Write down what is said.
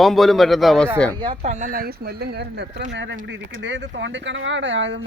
പോകാൻ പോലും പറ്റാത്ത അവസ്ഥയാണ്. വയ്യാത്ത അണ്ണനാ ഈ സ്മെല്ലും കയറുണ്ട്. എത്ര നേരം ഇവിടെ ഇരിക്കുന്നത്? ഇത് തോണ്ടിക്കണവാടെ.